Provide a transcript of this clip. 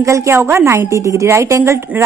क्या होगा 90 degree. Right angle.